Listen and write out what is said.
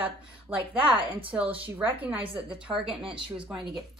Like that until she recognized that the target meant she was going to get